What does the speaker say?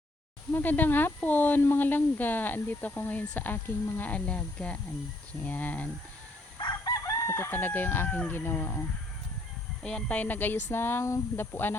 Magandang hapon, mga langga. Andito ako ngayon sa aking mga alaga. Ayan. Ito talaga yung aking ginawa. Oh. Ayan tayo nag-ayos ng dapuan.